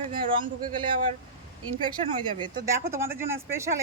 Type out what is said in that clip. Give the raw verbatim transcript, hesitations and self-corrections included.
রং ঢুকে গেলে আবার ইনফেকশন হয়ে যাবে। তো দেখো, তোমাদের জন্য স্পেশাল।